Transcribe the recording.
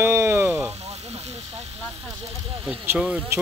Tshuab.